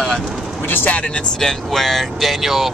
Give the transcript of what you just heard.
We just had an incident where Daniel